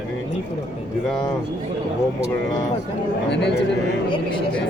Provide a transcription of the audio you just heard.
ದಿನ ಹೋಮಗಳನ್ನ ನಮ್ಮ ಮನೆಯಲ್ಲಿ.